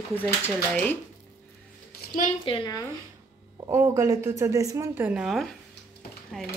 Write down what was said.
Cu 10 lei. Smântână. O găletuță de smântână. Hai.